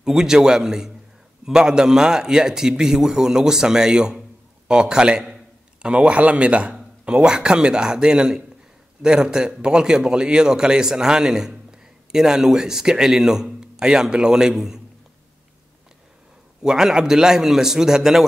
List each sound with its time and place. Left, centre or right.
0.0 s a man's voice: centre
16.6 s a man's voice: centre